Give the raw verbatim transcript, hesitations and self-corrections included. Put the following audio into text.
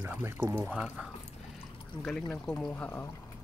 May kumuha. Ang galing ng kumuha, oh.